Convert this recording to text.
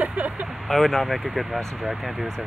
I would not make a good messenger. I can't do this every